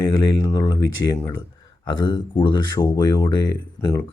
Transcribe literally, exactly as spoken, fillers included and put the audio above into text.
മേഖലയിൽ നിന്നുള്ള വിജയങ്ങൾ അത് കൂടുതൽ ശോഭയോടെ നിങ്ങൾക്ക്.